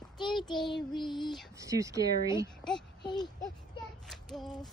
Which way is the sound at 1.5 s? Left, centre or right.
Centre.